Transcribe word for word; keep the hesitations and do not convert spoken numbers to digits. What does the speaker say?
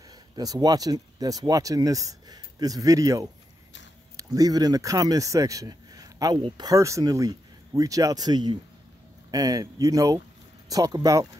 That's watching, that's watching this, this video. Leave it in the comment section. I will personally reach out to you and, you know, talk about